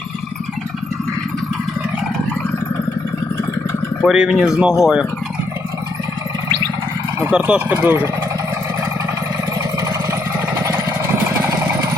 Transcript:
По рівні з ногою. Ну, картошка дуже.